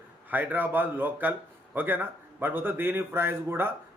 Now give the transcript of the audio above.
Hyderabad local, ఓకేనా? But మొత్తం దీని ప్రైస్ కూడా.